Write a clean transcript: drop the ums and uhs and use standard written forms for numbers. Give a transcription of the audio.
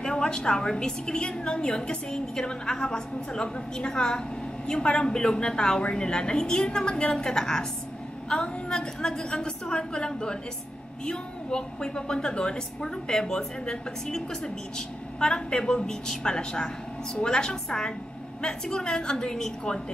Watchtower, basically yun lang yun kasi hindi ka naman makakapasok sa loob ng pinaka, yung parang bilog na tower nila na hindi rin naman ganun kataas. Ang gustuhan ko lang doon is yung walkway papunta doon is puro pebbles, and then pagsilip ko sa beach, parang pebble beach pala siya. So wala siyang sand. Siguro meron underneath konti.